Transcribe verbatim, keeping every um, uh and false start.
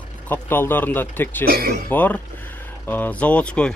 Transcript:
Капталдарында текчелери бар. Заводской.